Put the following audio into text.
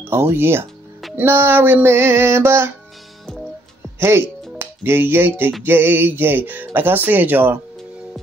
Oh, yeah. Now I remember. Hey. Yeah, yeah, yeah, yeah, yeah. Like I said, y'all.